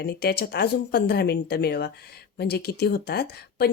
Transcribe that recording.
आणि त्याच्यात अजून 15 मिनटं मिळवा, म्हणजे किती होतात?